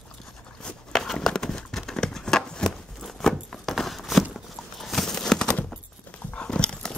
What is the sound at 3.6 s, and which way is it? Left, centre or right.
Walk, centre.